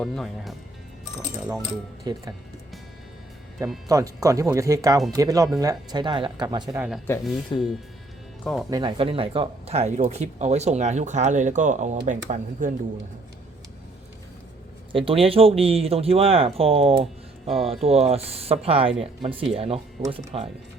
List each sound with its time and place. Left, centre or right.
0.0 s speech: centre
2.1 s speech: centre
3.8 s speech: centre
6.7 s speech: centre
7.5 s speech: centre
8.7 s speech: right
14.9 s speech: right